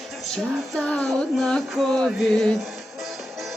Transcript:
Дівчата однакові.